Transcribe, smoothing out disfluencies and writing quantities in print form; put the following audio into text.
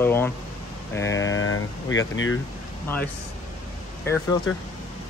On, and we got the new nice air filter.